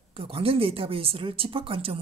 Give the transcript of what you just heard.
그 환경 데이터베이스를 집합 관점으로.